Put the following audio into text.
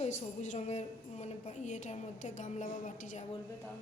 ওই সবুজ রঙের মানে ইয়েটার মধ্যে গামলা বা বাটি যা বলবে তার।